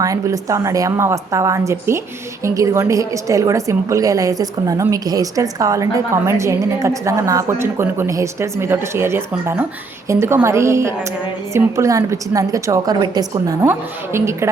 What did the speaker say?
ఆయన పిలుస్తా ఉన్నాడు, ఏమ్మా వస్తావా అని చెప్పి. ఇంక ఇదిగోండి హెయిర్ స్టైల్ కూడా సింపుల్గా ఇలా వేసేసుకున్నాను. మీకు హెయిర్ స్టైల్స్ కావాలంటే కామెంట్ చేయండి, నేను ఖచ్చితంగా నాకు వచ్చిన కొన్ని కొన్ని హెయిర్ స్టైల్స్ మీతోటి షేర్ చేసుకుంటాను. ఎందుకో మరీ సింపుల్గా అనిపించింది, అందుకే చోకర్ పెట్టేసుకున్నాను. ఇంక ఇక్కడ.